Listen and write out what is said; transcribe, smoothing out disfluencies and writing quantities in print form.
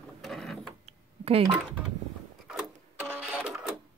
Okay.